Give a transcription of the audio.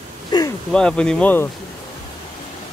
Vaya, pues ni modo.